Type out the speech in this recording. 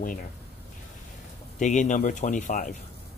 Winner. Ticket number 25.